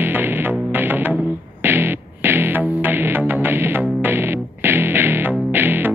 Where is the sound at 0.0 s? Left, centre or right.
Right.